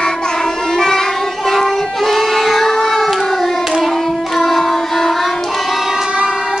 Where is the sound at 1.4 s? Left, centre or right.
Centre.